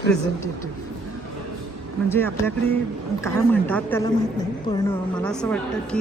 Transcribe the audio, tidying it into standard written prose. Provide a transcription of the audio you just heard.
Representative म्हणजे आपल्याकडे काय म्हणतात त्याला माहीत नाही, पण मला असं वाटतं की.